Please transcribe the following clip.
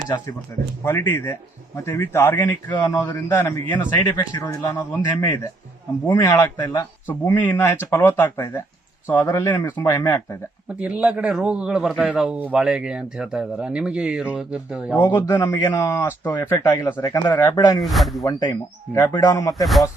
ಜಾಸ್ತಿ ಬರ್ತದೆ, ಕ್ವಾಲಿಟಿ ಇದೆ. ಮತ್ತೆ ವಿತ್ ಆರ್ಗ್ಯಾನಿಕ್ ಅನ್ನೋದ್ರಿಂದ ನಮಗೆ ಏನು ಸೈಡ್ ಎಫೆಕ್ಟ್ಸ್ ಇರೋದಿಲ್ಲ ಅನ್ನೋದು ಒಂದು ಹೆಮ್ಮೆ ಇದೆ. ನಮ್ಮ ಭೂಮಿ ಹಾಳಾಗ್ತಾ ಇಲ್ಲ. ಸೊ ಭೂಮಿ ಇನ್ನೂ ಹೆಚ್ಚು ಫಲವತ್ತಾಗ್ತಾ ಇದೆ. ಸೊ ಅದರಲ್ಲಿ ನಮಗೆ ತುಂಬಾ ಹೆಮ್ಮೆ ಆಗ್ತಾ ಇದೆ. ಮತ್ತೆ ಎಲ್ಲಾ ಕಡೆ ರೋಗಗಳು ಬರ್ತಾ ಇದಾವು ಬಾಳೆಗೆ ಅಂತ ಹೇಳ್ತಾ ಇದಾರೆ. ನಿಮಗೆ ಈ ರೋಗದ್ದು ರೋಗದ್ದು ನಮಗೇನು ಅಷ್ಟು ಎಫೆಕ್ಟ್ ಆಗಿಲ್ಲ ಸರ್. ಯಾಕಂದ್ರೆ ರ್ಯಾಪಿಡಾನ್ ಯೂಸ್ ಮಾಡಿದ್ವಿ ಒನ್ ಟೈಮ್, ರ್ಯಾಪಿಡಾನು ಮತ್ತೆ ಬಾಸ್.